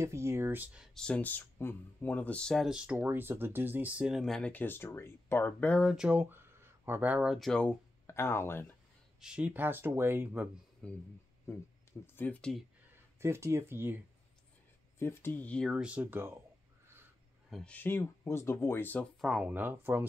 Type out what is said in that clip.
Years since one of the saddest stories of the Disney cinematic history, Barbara Jo Allen. She passed away 50 years ago. She was the voice of Fauna from